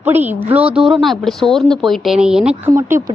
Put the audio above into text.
இப்படி இவ்வளோ தூரம் நான் இப்படி சோர்ந்து போயிட்டேனே, எனக்கு மட்டும் இப்படி.